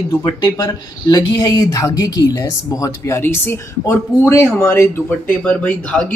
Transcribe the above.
दुपट्टे पर लगी है ये धागे की लेस बहुत प्यारी सी, और पूरे हमारे दुपट्टे पर भाई धागे।